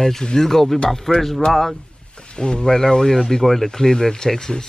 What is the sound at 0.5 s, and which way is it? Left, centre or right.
A man's voice, centre.